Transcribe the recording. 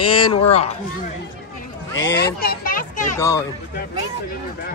And we're off. And they're going.